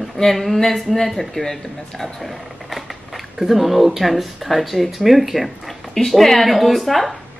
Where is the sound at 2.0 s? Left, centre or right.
Centre.